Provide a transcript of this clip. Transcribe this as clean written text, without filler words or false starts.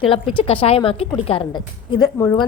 തിളപ്പിച്ച് കഷായമാക്കി കുടിക്കാറുണ്ട്. ഇത് മുഴുവൻ.